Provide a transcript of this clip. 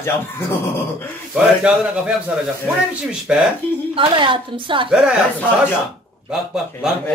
Tuvalet kağıdına kafaya mı saracak? Bu ne biçim iş be? Al hayatım sar. Ver hayatım sarsın. Bak bak lan.